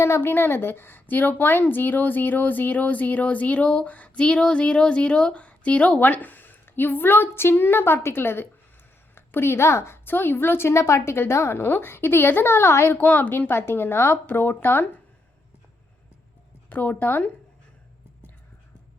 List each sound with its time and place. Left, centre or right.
0.0 s a woman's voice: left
11.6 s a woman's voice: left
13.0 s a woman's voice: left
16.6 s a woman's voice: left